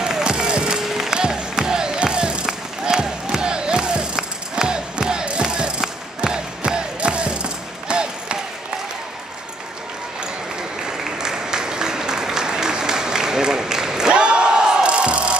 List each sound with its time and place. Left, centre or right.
0.0 s music: centre
0.8 s music: centre
1.6 s a sound: centre
4.2 s music: centre
10.9 s applause: centre